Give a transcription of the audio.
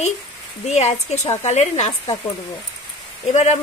দিয়ে আজকে সকালের নাস্তা করব। এবার আমি।